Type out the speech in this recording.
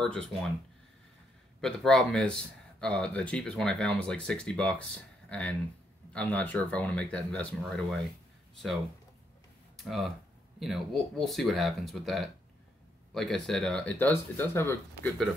Purchase one. But the problem is, the cheapest one I found was like 60 bucks, and I'm not sure if I want to make that investment right away. So, you know, we'll see what happens with that. Like I said, it does have a good bit of